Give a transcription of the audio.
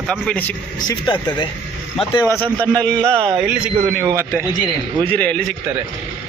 Company shift ಆಗ್ತದೆ. ಮತ್ತೆ ವಸಂತನ್ನೆಲ್ಲ ಎಲ್ಲಿ ಸಿಗೋದು ನೀವು ಮತ್ತೆ? ಉಜಿರೆಯಲ್ಲಿ. ಉಜಿರೆಯಲ್ಲಿ ಸಿಗ್ತಾರೆ.